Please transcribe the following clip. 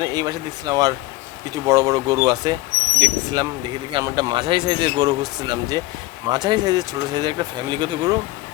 এই পাশে দেখছিলাম আবার কিছু বড় বড় গরু আছে, দেখতেছিলাম, দেখে দেখে আমরা একটা মাঝারি সাইজের গরু খুঁজছিলাম, যে মাঝারি সাইজের ছোটো সাইজের একটা ফ্যামিলিগত গরু।